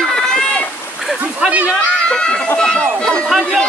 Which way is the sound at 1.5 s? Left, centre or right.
Right.